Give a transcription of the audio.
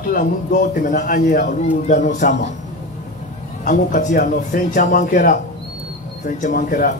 Tila mun dɔw tɛmɛna an ye, olu dan'o s'a ma. An ko Kati yan nɔ, fɛn caman kɛra, fɛn caman kɛra.